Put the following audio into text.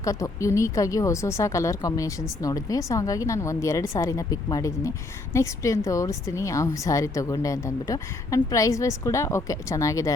ಯುನೀಕಾಗಿ ಹೊಸ ಹೊಸ colour combinations ನೋಡಿದ್ವಿ. ಸೊ ಹಾಗಾಗಿ ನಾನು ಒಂದು ಎರಡು ಸ್ಯಾರಿನ ಪಿಕ್ ಮಾಡಿದ್ದೀನಿ. ನೆಕ್ಸ್ಟ್ ಏನು ತೋರಿಸ್ತೀನಿ ಯಾವ ಸ್ಯಾರಿ ತೊಗೊಂಡೆ ಅಂತ ಅಂದ್ಬಿಟ್ಟು. And price wise ಕೂಡ ಓಕೆ, ಚೆನ್ನಾಗಿದೆ.